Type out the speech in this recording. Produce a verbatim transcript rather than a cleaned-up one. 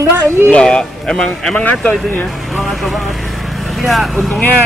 Enggak, anjing. Enggak, emang emang ngaco itunya. Emang ngaco banget. Tapi ya untungnya.